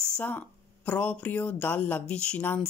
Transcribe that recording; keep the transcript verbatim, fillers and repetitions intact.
Proprio dalla vicinanza.